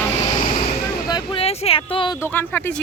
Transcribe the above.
উদয়পুরে এসে এত দোকান ফাটি।